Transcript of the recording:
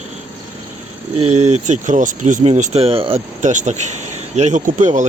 І цей крос плюс-мінус теж так. Я його купив, але.